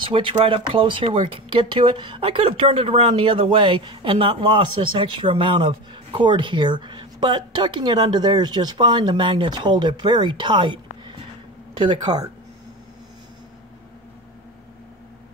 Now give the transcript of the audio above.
Switch right up close here where we can get to it. I could have turned it around the other way and not lost this extra amount of cord here, but tucking it under there is just fine. The magnets hold it very tight to the cart.